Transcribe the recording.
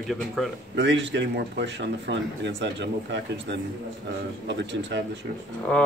Give them credit. Are they just getting more push on the front against that jumbo package than other teams have this year?